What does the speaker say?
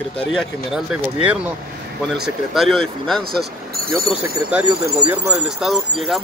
Secretaría General de Gobierno, con el secretario de Finanzas y otros secretarios del Gobierno del Estado, llegamos.